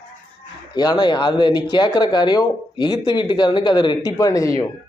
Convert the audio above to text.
ஏன்னா அந்த நீ கேட்குற காரியம் எகிப்து வீட்டுக்காரனுக்கு அதை ரெட்டிப்பாக என்ன செய்யும்?